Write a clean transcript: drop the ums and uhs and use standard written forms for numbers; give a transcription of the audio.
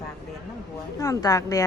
ตากแดดนำผัว นอนตากแด